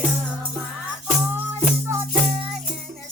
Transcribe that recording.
કોઈ ગોતે એને.